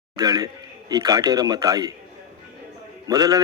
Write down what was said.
ಇದ್ದಾಳೆ ಈ ಕಾಟೇರಮ್ಮ ತಾಯಿ. ಮೊದಲನೇ.